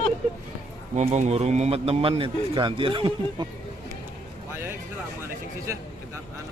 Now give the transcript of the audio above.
Mumpung urung mumet nemen itu ganti. Wayahe sisih lak maneh sing sisih kita.